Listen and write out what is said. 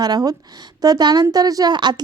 आहोत. तर त्यानंतर ज्या आतल्या.